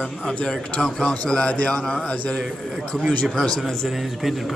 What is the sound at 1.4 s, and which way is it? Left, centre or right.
Speech, left.